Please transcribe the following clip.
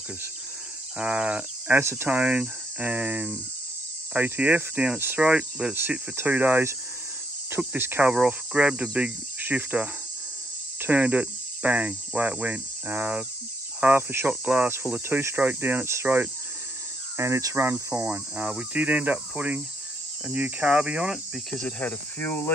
Acetone and ATF down its throat, let it sit for 2 days, took this cover off, grabbed a big shifter, turned it, bang, away it went. Half a shot glass full of two-stroke down its throat, and it's run fine. We did end up putting a new carby on it because it had a fuel leak.